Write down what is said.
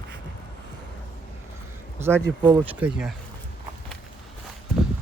Ззаді полочка є.